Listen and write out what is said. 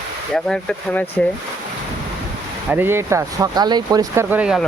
এখন একটু থেমেছে। আর এই যে এটা সকালেই পরিষ্কার করে গেল।